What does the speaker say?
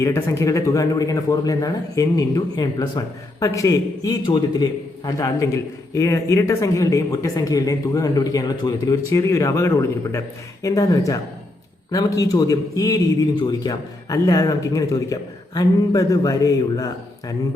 ഇരട്ട സംഖ്യകളുടെ തുക കണ്ടുപിടിക്കേണ്ട ഫോർമുല എന്താണ്? N into n plus 1. പക്ഷേ ഈ ചോദ്യത്തിൽ അല്ലെങ്കിൽ ഇരട്ട സംഖ്യകളുടെയും ഒറ്റ സംഖ്യകളുടെയും തുക കണ്ടുപിടിക്കാനുള്ള ചോദ്യത്തിൽ ഒരു ചെറിയൊരു അപകടം ഒളിഞ്ഞിരിപ്പുണ്ട്. എന്താണെന്ന് വെച്ചാൽ നമുക്ക് ഈ ചോദ്യം ഈ രീതിയിലും ചോദിക്കാം, അല്ലാതെ നമുക്കിങ്ങനെ ചോദിക്കാം, 50 വരെയുള്ള